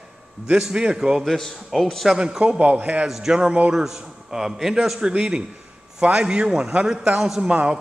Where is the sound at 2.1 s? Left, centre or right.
Centre.